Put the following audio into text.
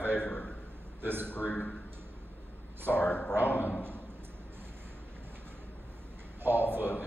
Favorite, this Roman pawfoot.